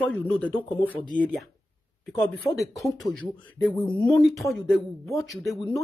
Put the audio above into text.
Before you know, they don comot for the area. Because before they come to you, they will monitor you, they will watch you, they will know.